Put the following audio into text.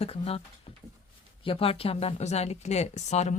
Takımına yaparken ben özellikle sarma.